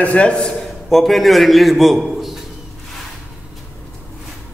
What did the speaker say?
Open your English book.